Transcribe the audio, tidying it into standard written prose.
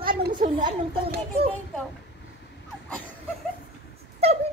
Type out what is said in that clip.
Anong sunod? Anong turo ko? Ito.